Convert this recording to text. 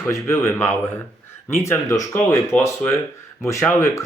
Choć były małe, nicem do szkoły posły, musiały.